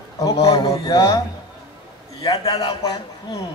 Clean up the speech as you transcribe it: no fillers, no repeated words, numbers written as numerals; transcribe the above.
Ó kọlu ìyá. Ìyá dá lápá.